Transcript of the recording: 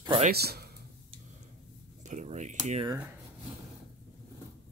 Price. Put it right here.